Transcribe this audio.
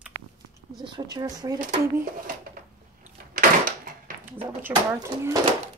Is this what you're afraid of, baby? Is that what you're barking at?